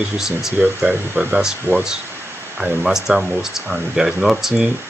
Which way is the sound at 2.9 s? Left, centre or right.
Centre.